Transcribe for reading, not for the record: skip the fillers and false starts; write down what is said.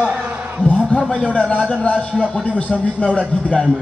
भर्खर मैले एउटा राजन राज शिवाकोटीको सङ्गीतमा एउटा गीत गाएँ।